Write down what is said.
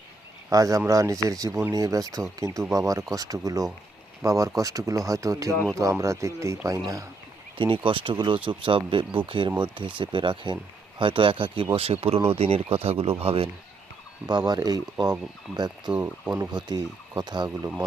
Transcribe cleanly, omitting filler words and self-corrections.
আজ আমরা নিজের জীবন নিয়ে ব্যস্ত, কিন্তু বাবার কষ্টগুলো হয়তো ঠিকমতো আমরা দেখতেই পাই না। তিনি কষ্টগুলো চুপচাপ বুকের মধ্যে চেপে রাখেন, হয়তো একাকী বসে পুরনো দিনের কথাগুলো ভাবেন। বাবার এই অব্যক্ত অনুভূতি কথাগুলো।